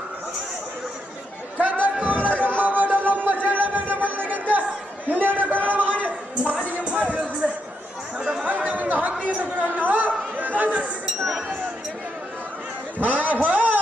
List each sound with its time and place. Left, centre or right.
1.6 s music: right
5.9 s a sound: right
6.8 s music: right
8.2 s chatter: centre
8.5 s chatter: right
13.0 s a sound: right